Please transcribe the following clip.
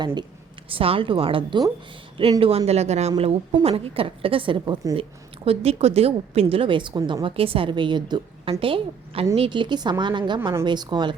అండి, సాల్ట్ వాడద్దు. 200 గ్రాముల ఉప్పు మనకి కరెక్ట్గా సరిపోతుంది. కొద్ది కొద్దిగా ఉప్పు ఇందులో వేసుకుందాం, ఒకేసారి వేయొద్దు. అంటే అన్నిటికి సమానంగా మనం వేసుకోవాలి.